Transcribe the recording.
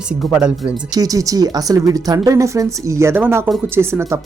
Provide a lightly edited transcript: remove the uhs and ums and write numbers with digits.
సిగ్గుపడాలి ఫ్రెండ్స్. చీ చీ చీ, అసలు వీడి తండ్రైన ఫ్రెండ్స్ ఈ ఎదవ నా కొడుకు చేసిన తప్పు.